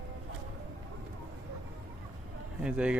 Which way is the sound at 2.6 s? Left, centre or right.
Centre.